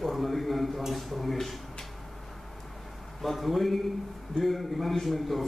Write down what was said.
Or malignant transformation. But when during the management of